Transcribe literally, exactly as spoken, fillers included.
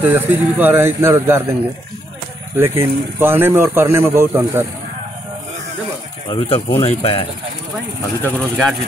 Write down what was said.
तेजस्वी जी भी कह रहे हैं इतना रोजगार देंगे, लेकिन कहने में और करने में बहुत अंतर है। अभी तक हो नहीं पाया है। अभी तक रोजगार।